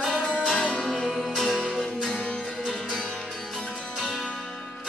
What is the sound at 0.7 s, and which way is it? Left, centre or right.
Music, left.